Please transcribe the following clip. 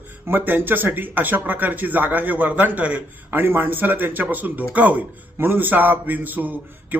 मग त्यांच्यासाठी अशा प्रकारची जागा हे वरदान ठरेल आणि माणसाला त्यांच्यापासून धोका होईल. म्हणून साप, विंचू किंवा